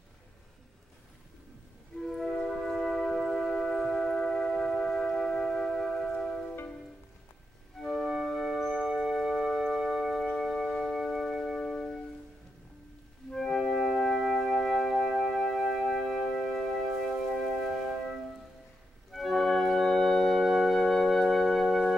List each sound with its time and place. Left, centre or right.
2.0 s music: centre
7.8 s music: centre
11.6 s music: centre
13.3 s music: centre
19.1 s organ: centre
20.3 s music: centre